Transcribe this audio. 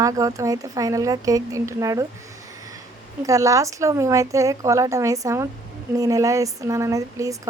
గౌతమ్ అయితే ఫైనల్గా కేక్ తింటున్నాడు. ఇంకా లాస్ట్లో మేమైతే కోలాటం వేసాము. నేను ఎలా వేస్తున్నాను అనేది ప్లీజ్.